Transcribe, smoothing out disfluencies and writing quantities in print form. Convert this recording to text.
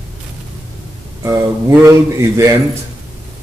World event.